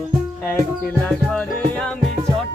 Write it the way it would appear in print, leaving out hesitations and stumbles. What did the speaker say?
একলা ঘরে আমি।